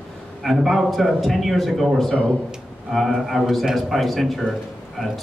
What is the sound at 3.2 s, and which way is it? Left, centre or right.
A man's voice, centre.